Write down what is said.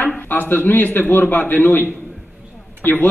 Astăzi nu este vorba de noi. E